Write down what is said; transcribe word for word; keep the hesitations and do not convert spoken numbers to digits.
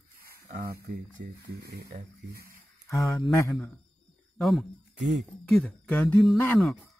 A B C D E F G. Aneh no. Apa, Mang? G. Gitu. Ganti neh no.